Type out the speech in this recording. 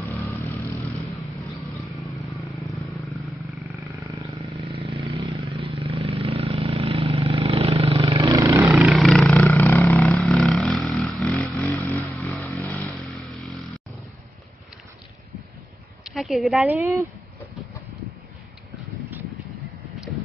ဟဲက့ၤကဒါလံ.